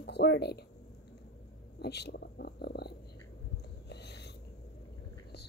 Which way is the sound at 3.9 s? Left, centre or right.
Left.